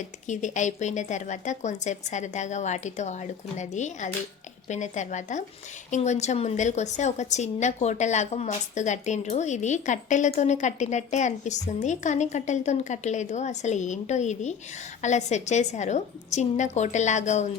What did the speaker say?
ఇది అయిపోయిన తర్వాత కొంచెంసేపు సరదాగా వాటితో ఆడుకున్నది. అది అయిపోయిన తర్వాత ఇంకొంచెం ముందరికి వస్తే ఒక చిన్న కోటలాగా మస్తు కట్టిండ్రు. ఇది కట్టెలతోనే కట్టినట్టే అనిపిస్తుంది, కానీ కట్టెలతో కట్టలేదు. అసలు ఏంటో ఇది అలా సెట్ చేశారు. చిన్న కోటలాగా ఉంది.